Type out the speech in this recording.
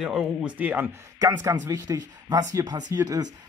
Den Euro-USD an. Ganz, ganz wichtig, was hier passiert ist.